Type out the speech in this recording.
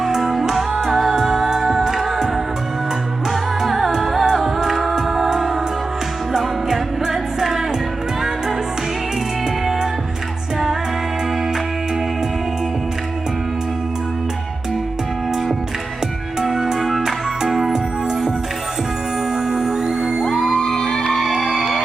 หลอกกันว่าเธอยังรักแล้วเสียใจ